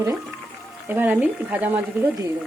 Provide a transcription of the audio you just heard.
এবার আমি ভাজা মাছগুলো দিয়ে দেবো।